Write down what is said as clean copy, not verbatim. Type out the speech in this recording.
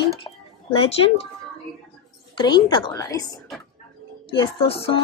Legend, $30. Y estos son